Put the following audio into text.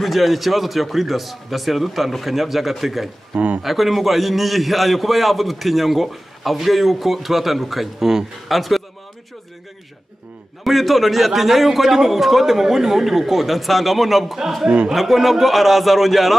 Tugiranye ikibazo, tujya kuri DASSO, DASSO iradutandukanya by'agateganyo, ariko nimugoroba ntiyihaye kuba yadutinya ngo avuge yuko turatandukanye. Answeza amahame inshuro zirenga nk'100. Na mu gitondo ntiyatinya yuko ndi mu bukode, mu bundi bukode ansangamo nabwo araza arongera.